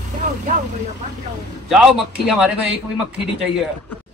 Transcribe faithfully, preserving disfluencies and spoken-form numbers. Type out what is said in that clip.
जाओ जाओ भैया, मत जाओ। जाओ मक्खी, हमारे को एक भी मक्खी नहीं चाहिए।